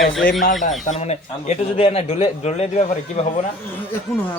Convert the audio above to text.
এই মালটা তার মানে এটা যদি এনে ডলে ডলে দিবা পারে কিবা হবো না? একো নহয়।